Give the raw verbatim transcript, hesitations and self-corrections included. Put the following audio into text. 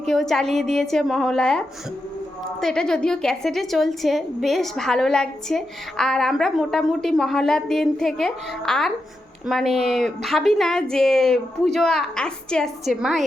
কেউ চালিয়ে দিয়েছে মহালয়া। তো এটা যদিও ক্যাসেটে চলছে, বেশ ভালো লাগছে। আর আমরা মোটামুটি মহালয়ার দিন থেকে আর মানে ভাবি না যে পুজো আসছে আসছে মা।